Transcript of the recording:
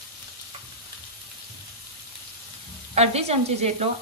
અડધી ચમચી જેટલો.